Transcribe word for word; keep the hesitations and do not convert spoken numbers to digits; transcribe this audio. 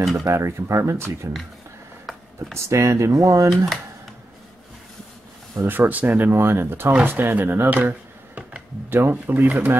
And the battery compartment, so you can put the stand in one, or the short stand in one, and the taller stand in another. Don't believe it matters.